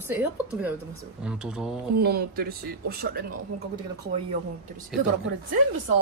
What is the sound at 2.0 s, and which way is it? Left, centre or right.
Speech, right.